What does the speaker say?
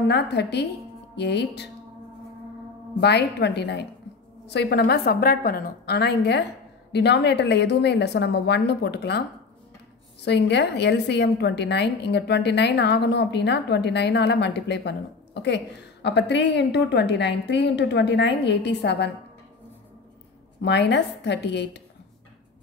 38 by 29. So இப்போ நம்ம subtract பண்ணணும். ஆனால் இங்கே டினாமினேட்டரில் எதுவுமே இல்லை. ஸோ நம்ம 1 போட்டுக்கலாம். ஸோ இங்கே எல்சிஎம் 29, இங்கே 29 ஆகணும் அப்படின்னா 29ஆல் மல்டிப்ளை பண்ணணும். ஓகே, அப்போ 3 into 29, 3 into 29 87 minus 38.